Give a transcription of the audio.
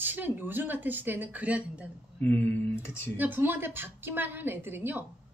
실은 요즘 같은 시대에는 그래야 된다는 거예요. 그치. 그냥 부모한테 받기만 한 애들은요.